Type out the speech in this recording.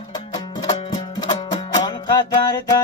آنقدر.